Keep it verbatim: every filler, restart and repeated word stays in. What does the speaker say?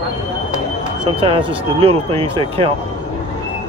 Sometimes it's the little things that count.